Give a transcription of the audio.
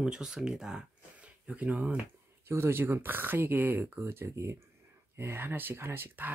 좋습니다. 여기도 지금 다 이게 그 저기 예, 하나씩 하나씩 다.